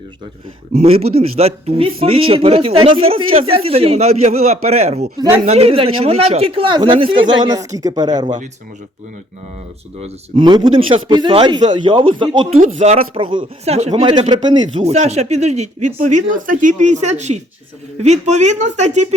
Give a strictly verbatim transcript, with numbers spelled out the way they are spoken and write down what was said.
Ждать групи. Ми будемо ждати тут Відповідно слідчо оперативну. У нас статті зараз час засідання, п'ятдесят шість. вона об'явила перерву. На, на невизначений Засідання, вона час. втекла з Вона не сказала, засідання. наскільки перерва. Поліція може вплинути на судове засідання. Ми будемо зараз писати Підождіть. заяву за... Відпо- Отут зараз про... ви, ви маєте Саша, підождіть. припинити злочин. Саша, підождіть. Відповідно статті п'ятдесят шість. Відповідно статті.